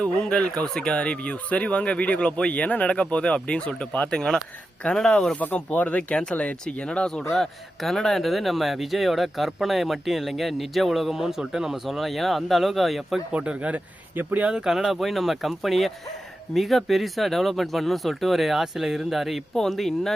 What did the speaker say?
உங்கள் கௌசிகா ரிவ்யூ. சரி வாங்க வீடியோக்குள்ளே போய் என்ன நடக்க போகுது அப்படின்னு சொல்லிட்டு பார்த்தீங்கன்னா, கனடா ஒரு பக்கம் போகிறது கேன்சல் ஆயிடுச்சு. என்னடா சொல்கிற, கனடான்றது நம்ம விஜயோட கற்பனை மட்டும் இல்லைங்க, நிஜ உலகமும்னு சொல்லிட்டு நம்ம சொல்லலாம். ஏன்னா அந்த அளவுக்கு எஃபெக்ட் போட்டிருக்காரு. எப்படியாவது கனடா போய் நம்ம கம்பெனியை மிக பெருசாக டெவலப்மெண்ட் பண்ணணும்னு சொல்லிட்டு ஒரு ஆசையில் இருந்தார். இப்போ வந்து என்ன